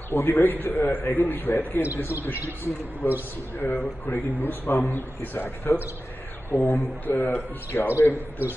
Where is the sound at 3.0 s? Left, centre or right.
Left.